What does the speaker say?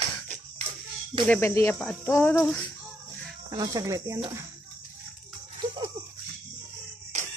Dios les bendiga para todos. Estamos chancleteando.